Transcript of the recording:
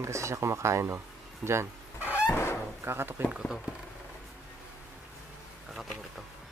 Kasi siya kumakain, oh. Diyan. So, kakatukin ko to. Kakatukin ko to.